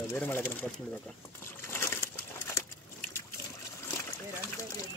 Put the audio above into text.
வேறு மேலே இருக்கிற பஸ் பண்ணி பார்க்கலாம்.